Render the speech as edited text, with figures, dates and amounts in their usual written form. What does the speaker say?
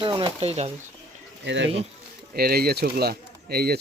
অনেকটাই যাবে। এই দেখো, এর এই যে ছোকলা, এই যে।